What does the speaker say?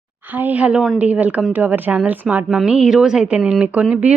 Hi hello అండి, welcome to our channel smart mummy. ఈరోజు అయితే నేను మీకు కొన్ని